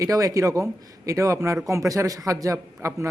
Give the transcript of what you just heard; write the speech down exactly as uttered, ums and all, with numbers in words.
এটাও একই রকম, এটাও আপনার কম্প্রেসারের সাহায্যে আপনার।